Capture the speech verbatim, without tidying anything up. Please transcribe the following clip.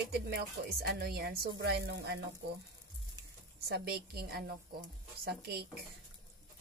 Milk ko is ano yan, sobra nung ano ko, sa baking ano ko, sa cake.